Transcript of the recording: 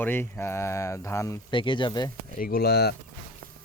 পরেই ধান পেকে যাবে। এগুলা।